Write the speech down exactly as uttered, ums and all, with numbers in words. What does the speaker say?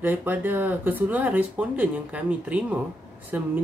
Daripada keseluruhan responden yang kami terima,